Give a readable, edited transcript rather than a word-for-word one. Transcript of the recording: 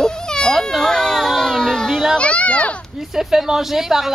Oh non, le vilain requin, il s'est fait manger par